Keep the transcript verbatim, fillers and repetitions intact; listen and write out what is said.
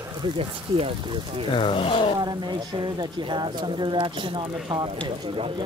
I got ski out here. Oh. Gotta make sure that you have some direction on the top pitch. Don't get